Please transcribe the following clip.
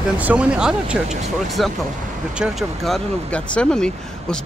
Than so many other churches. For example, the Church of Garden of Gethsemane was